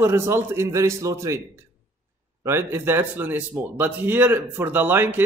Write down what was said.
Will result in very slow training, right? If the epsilon is small. But here for the line case,